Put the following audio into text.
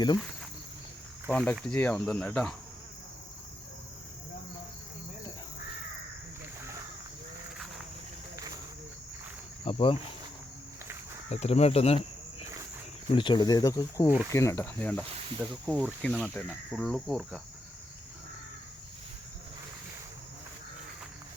Contact ചെയ്യാവുന്നതാണ് കേട്ടോ. അപ്പോൾ എത്രയും പെട്ടെന്ന് വിളിച്ചോളൂ. ഇതൊക്കെ കൂർക്കാണ് കേട്ടോ. വേണ്ട, ഇതൊക്കെ കൂർക്കാണ് നട്ടേനെ, ഫുള്ള് കൂർക്ക.